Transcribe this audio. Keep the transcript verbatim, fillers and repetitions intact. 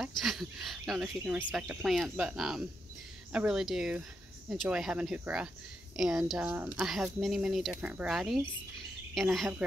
I don't know if you can respect a plant, but um, I really do enjoy having Heuchera. And um, I have many, many different varieties, and I have